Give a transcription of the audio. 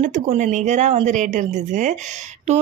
ஒன்றுத்துக்கு ஒன்று நிகராக வந்து ரேட் இருந்தது. 2.